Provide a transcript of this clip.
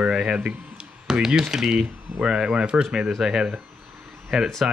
Where I had the, it used to be where I, when I first made this, I had it.